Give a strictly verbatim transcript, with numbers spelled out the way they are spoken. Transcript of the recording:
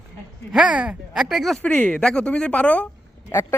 হ্যাঁ, একটা exhaust free. দেখো তুমি যদি পারো একটা।